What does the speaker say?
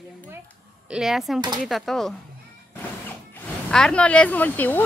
Le hace un poquito a todo. Arnold es multiuso.